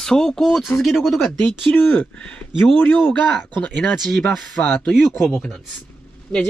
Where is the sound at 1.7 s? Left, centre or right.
Left.